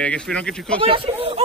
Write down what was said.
I guess we don't get too close to it.